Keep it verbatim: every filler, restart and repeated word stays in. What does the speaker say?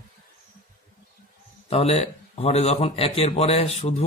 তাহলে হরে যখন একের পরে শুধু।